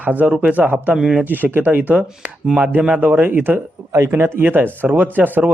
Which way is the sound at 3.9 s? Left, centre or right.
Right.